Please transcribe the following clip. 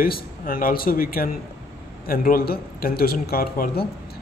And also we can enroll the 10,000 car for the